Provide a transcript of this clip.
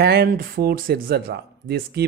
Canned foods, etc. This keeps